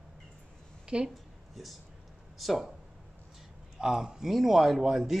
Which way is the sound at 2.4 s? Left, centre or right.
Centre.